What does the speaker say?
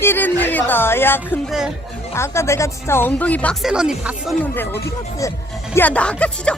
끼리님이다. 야, 근데 아까 내가 진짜 엉덩이 빡센 언니 봤었는데 어디 갔지? 야, 나 아까 진짜.